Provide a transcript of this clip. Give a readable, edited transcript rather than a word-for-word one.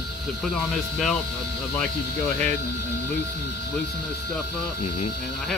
To put on this belt, I'd like you to go ahead and loosen this stuff up. And I have